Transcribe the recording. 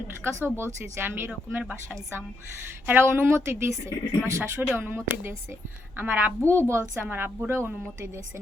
কাছেও বলছি যে আমি এরকমের বাসায় যাম, এরা অনুমতি দিছে, আমার শাশুড়ি অনুমতি দিয়েছে, আমার আব্বুও বলছে, আমার আব্বুরও অনুমতি দিয়েছে।